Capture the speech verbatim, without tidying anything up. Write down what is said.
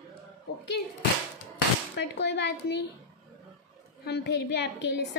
Okay, but कोई बात नहीं, हम फिर भी आपके लिए सब।